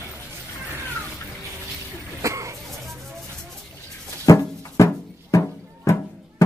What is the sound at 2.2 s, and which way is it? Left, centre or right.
Cough, right.